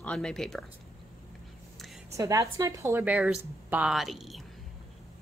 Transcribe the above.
On my paper. So that's my polar bear's body.